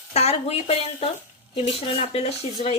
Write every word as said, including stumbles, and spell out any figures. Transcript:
तार होईपर्यंत हे मिश्रण आपल्याला शिजवायचं.